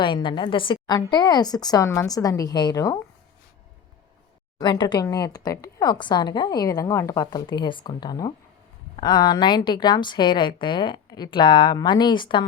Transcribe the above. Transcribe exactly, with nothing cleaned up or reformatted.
అయిందండి. అదే సిక్స్ అంటే six seven months దండి హెయిర్. వెంట్రుకలన్నీ ఎత్తిపెట్టి ఒకసారిగా ఈ విధంగా వంట పాత్రలు తీసేసుకుంటాను. Ninety grams hair అయితే ఇట్లా మనీ ఇస్తాం.